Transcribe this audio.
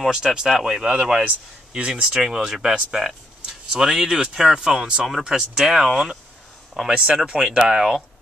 More steps that way, but otherwise using the steering wheel is your best bet. So what I need to do is pair a phone, so I'm going to press down on my Centerpointe dial.